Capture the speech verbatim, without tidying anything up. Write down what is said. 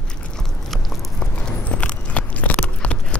(no speech)